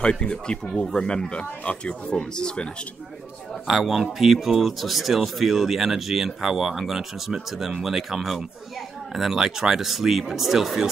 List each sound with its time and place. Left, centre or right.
0.0 s speech: centre
3.6 s speech: centre